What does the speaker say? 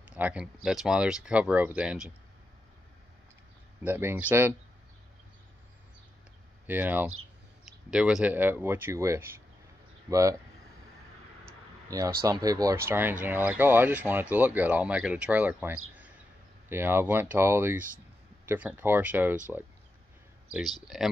That's why there's a cover over the engine. That being said, you know, do with it what you wish. But, you know, some people are strange and they're like, oh, I just want it to look good. I'll make it a Trailer Queen. You know, I went to all these different car shows, like these.